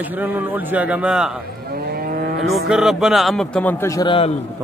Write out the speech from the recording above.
20 ونقول يا جماعة الوكيل ربنا يا عم ب 18000.